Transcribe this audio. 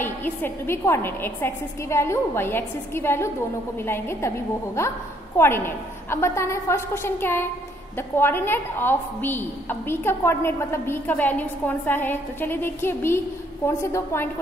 Is said to be coordinate. X axis की value, Y axis की value दोनों को मिलाएंगे तभी वो होगा कोऑर्डिनेट। अब बताना है फर्स्ट क्वेश्चन क्या है, the coordinate of B। अब बी का कोऑर्डिनेट मतलब बी का वैल्यूज कौन सा है, तो चलिए देखिए बी कौन से दो पॉइंट को।